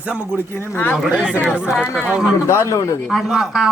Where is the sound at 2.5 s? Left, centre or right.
Left.